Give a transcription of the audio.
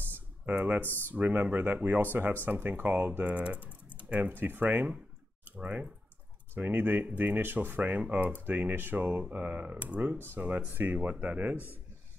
Let's remember that we also have something called empty frame, right? So we need the initial frame of the initial route. So let's see what that is.